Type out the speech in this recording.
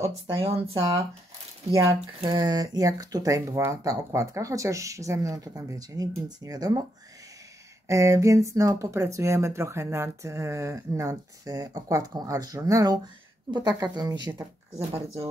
Odstająca jak tutaj była ta okładka, chociaż ze mną to tam wiecie, nikt nic nie wiadomo. Więc no popracujemy trochę nad okładką Art Journalu, bo taka to mi się tak za bardzo.